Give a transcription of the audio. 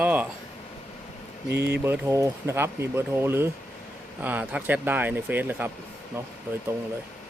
ก็ มีเบอร์โทรนะครับ มีเบอร์โทรหรือ ทักแชทได้ในเฟซเลยครับเนาะโดยตรงเลย